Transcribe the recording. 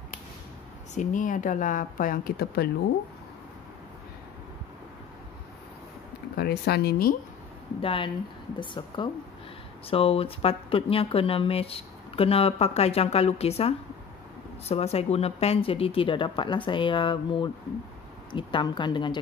Sini adalah apa yang kita perlu. Garisan ini dan the circle. So sepatutnya kena match, kena pakai jangka lukis ah. Sebab saya guna pen, jadi tidak dapatlah saya hitamkan dengan.